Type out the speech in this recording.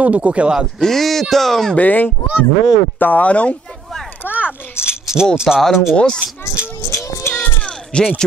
Do Coquelado. E também voltaram os... Gente,